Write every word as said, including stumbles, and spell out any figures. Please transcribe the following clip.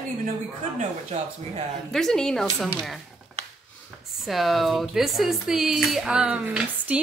Didn't even know we could know what jobs we had. There's an email somewhere. So this is the um, steam.